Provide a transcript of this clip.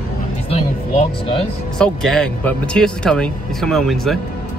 He's doing vlogs, guys. It's all gang, but Matthias is coming. He's coming on Wednesday.